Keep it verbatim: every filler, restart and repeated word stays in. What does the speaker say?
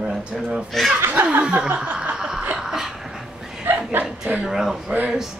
Around, turn around first. You gotta turn around first.